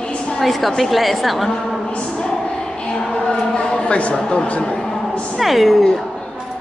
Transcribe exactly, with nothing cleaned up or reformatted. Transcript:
Oh, he's got big letters, that one. Face like dogs, isn't it? No.